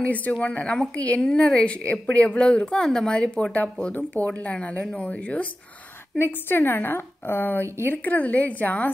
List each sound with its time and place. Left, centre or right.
0.0 s a woman's voice: left
4.2 s a woman's voice: left
6.1 s a woman's voice: left